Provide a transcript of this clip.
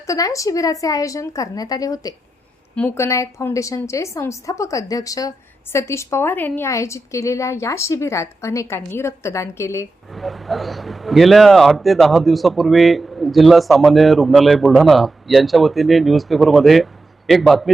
रक्तदान शिबिराचे आयोजन करण्यात आले होते. मूकनायक फाउंडेशनचे संस्थापक अध्यक्ष सतीश पवार यांनी आयोजित केलेल्या या शिबिरात अनेकांनी रक्तदान केले. गेल्या 8 ते 10 दिवसापूर्वी जिल्हा सामान्य रुग्णालय बुलढाणा यांच्या वतीने न्यूजपेपरमध्ये एक बातमी.